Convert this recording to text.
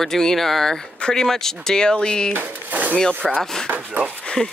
We're doing our pretty much daily meal prep. Yep.